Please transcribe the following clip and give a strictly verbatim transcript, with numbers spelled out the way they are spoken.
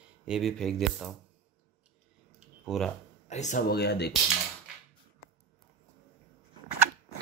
ये भी फेंक देता हूँ पूरा, ऐसा हो गया देखो हमारा।